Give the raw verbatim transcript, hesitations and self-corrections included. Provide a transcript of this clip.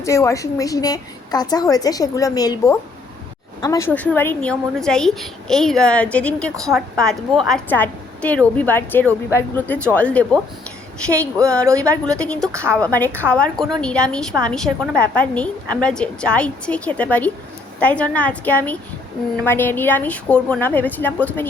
যে ওয়াশিং মেশিনে কাচা হয়েছে সেগুলো মেলবো। আমার শ্বশুরবাড়ির নিয়ম অনুযায়ী এই যেদিনকে ঘট পাতবো আর চারটে রবিবার, যে রবিবারগুলোতে জল দেবো, সেই রবিবারগুলোতে কিন্তু খাওয়া মানে খাওয়ার কোনো নিরামিষ বা আমিষের কোনো ব্যাপার নেই, আমরা যে যা ইচ্ছেই খেতে পারি। তাই জন্য আজকে আমি মানে নিরামিষ করবো না, ভেবেছিলাম প্রথমে।